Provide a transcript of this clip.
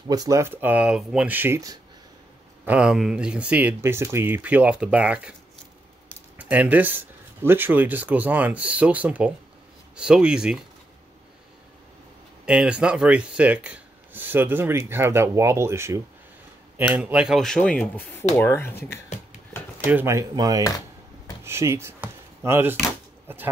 What's left of one sheet. You can see it basically, you peel off the back, and this literally just goes on so simple, so easy, and it's not very thick, so it doesn't really have that wobble issue. And like I was showing you before, I think here's my sheet. I'll just attach.